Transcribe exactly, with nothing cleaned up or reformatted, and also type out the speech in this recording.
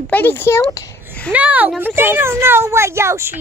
Pretty cute. No, they don't know what Yoshi.